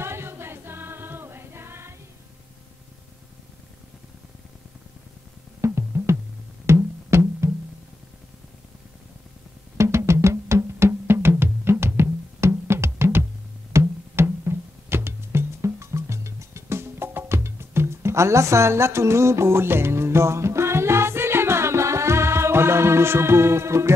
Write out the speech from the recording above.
Alásàlátù níbo lẹ̀ ń lọ? Máa lọ sílé màmá wa. Ọlọ́run ṣògo progress.